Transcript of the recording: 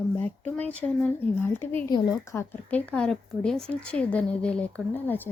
Back to my channel. ఇవాళ వీడియోలో కాకరకాయ కారపొడి అసలు చేదనేది లేకుండా ఎలా.